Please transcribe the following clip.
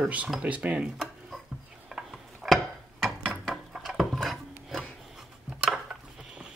They spin.